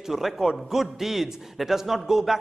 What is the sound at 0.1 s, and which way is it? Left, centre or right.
A man's voice, centre.